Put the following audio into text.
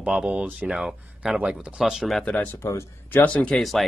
bubbles, you know, kind of like with the cluster method, I suppose, just in case